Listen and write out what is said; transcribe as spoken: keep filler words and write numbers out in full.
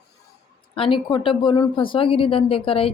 आणि खोटं बोलून फसवागिरी धंदे करायचे.